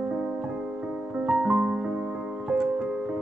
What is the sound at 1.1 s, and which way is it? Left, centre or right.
Piano, centre.